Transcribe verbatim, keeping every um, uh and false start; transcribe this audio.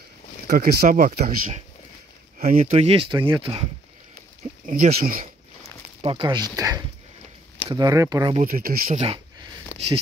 Как и собак также. Они то есть, то нету. Где ж он покажет-то? Когда рэпы работают, то что там?